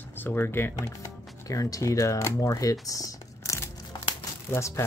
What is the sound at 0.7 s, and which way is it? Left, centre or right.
Speech, left.